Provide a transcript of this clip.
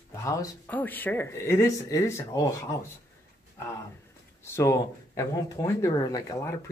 The house. Oh, sure. It is an old house. So at one point there were like a lot of